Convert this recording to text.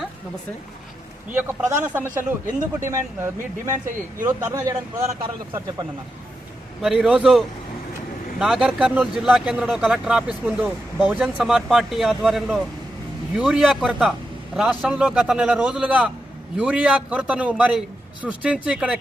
నమస్తే. మీ యొక్క ప్రధాన సమస్యలు ఎందుకు డిమాండ్, మీ డిమాండ్స్ అయ్యి ఈరోజు ధర్నా చేయడానికి ప్రధాన కారణాలు ఒకసారి చెప్పండి అన్న. మరి ఈరోజు నాగర్ కర్నూలు జిల్లా కేంద్రంలో కలెక్టర్ ఆఫీస్ ముందు బహుజన్ సమాజ్ పార్టీ ఆధ్వర్యంలో యూరియా కొరత, రాష్ట్రంలో గత నెల రోజులుగా యూరియా కొరతను మరి సృష్టించి ఇక్కడ.